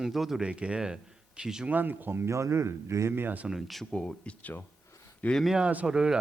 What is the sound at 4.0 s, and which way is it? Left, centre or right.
Speech, left.